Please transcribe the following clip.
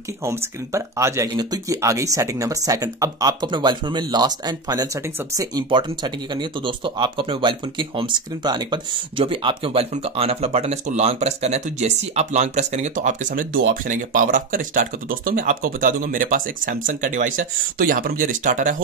की home screen पर आ जाएंगे। तो ये आ गई setting number second. अब आपको अपने मोबाइल फोन में last and final setting, सबसे इंपॉर्टेंट सेटिंग करनी है। तो दोस्तों आपको अपने मोबाइल फोन की होम स्क्रीन पर आने के बाद जो भी आपके मोबाइल फोन का ऑन ऑफ वाला बटन है इसको लॉन्ग प्रेस करना है। तो जैसे ही आप लॉन्ग प्रेस करेंगे तो आपके सामने दो ऑप्शन आएंगे, पावर ऑफ का, रिस्टार्ट का। तो दोस्तों मैं आपको बता दूंगा, मेरे पास एक सैमसंग का डिवाइस है तो यहाँ पर मुझे रिस्टार्ट आ रहा है।